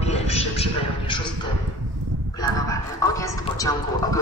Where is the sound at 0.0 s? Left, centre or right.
Centre.